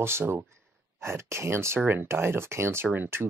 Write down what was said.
Also had cancer and died of cancer in